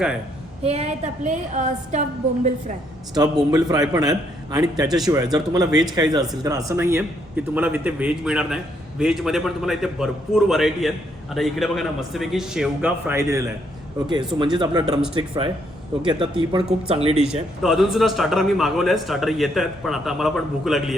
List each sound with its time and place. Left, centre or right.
0.6 s a woman's voice: centre
16.0 s a man's voice: centre
17.6 s a man's voice: centre